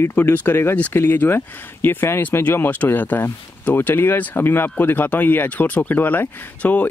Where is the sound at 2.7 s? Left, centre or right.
Left.